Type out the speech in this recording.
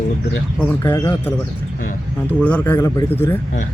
ಉಳಿದ್ರಿ? ಒಬ್ಬನ ಕೈಯಾಗ ತಲವಾರ್ ಐತ್ರಿ. ಅಂತ ಉಳ್ದವ್ರ ಕೈಯಾಗೆಲ್ಲ ಬಡಿತಿದ್ವಿ ರೀ.